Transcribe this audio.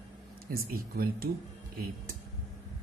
is equal to 8.